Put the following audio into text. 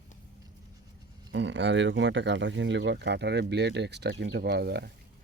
আর এরকম একটা কাটার কিনলে পর কাটারের ব্লেড এক্সট্রা কিনতে পাওয়া যায়।